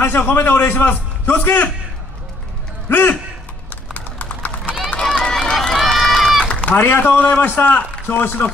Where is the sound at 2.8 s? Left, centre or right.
Left.